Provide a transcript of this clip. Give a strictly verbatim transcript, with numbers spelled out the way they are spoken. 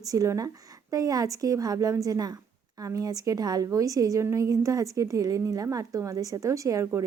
হচ্ছিল না, তাই আজকে ভাবলাম যে না, আমি আজকে ঢালবই, সেই জন্যই কিন্তু আজকে ঢেলে নিলাম আর তোমাদের সাথেও শেয়ার করে।